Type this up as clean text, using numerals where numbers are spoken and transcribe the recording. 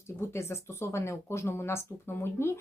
Бути застосоване у кожному наступному дні.